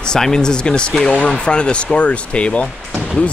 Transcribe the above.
Simons is going to skate over in front of the scorer's table.